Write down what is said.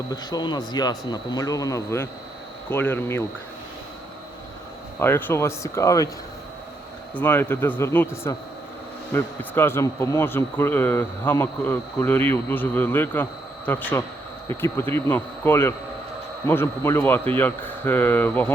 Безшовна з ясена, помальована в колір Milk. А якщо вас цікавить, знаєте, де звернутися, ми підскажемо, поможемо. Гама кольорів дуже велика, так що, який потрібно колір, можемо помалювати як вагон.